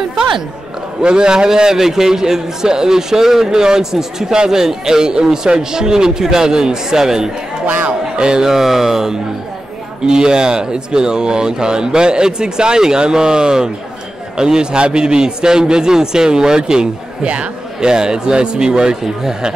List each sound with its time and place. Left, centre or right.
1.0 s a man's voice: right
8.5 s a man's voice: centre